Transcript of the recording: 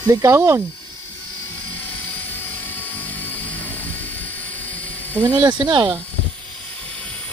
De cagón. Porque no le hace nada.